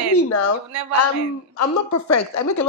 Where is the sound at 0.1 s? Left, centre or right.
Left.